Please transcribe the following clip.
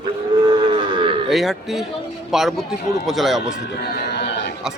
এই হাটটি পার্বতীপুর উপজেলায় অবস্থিত।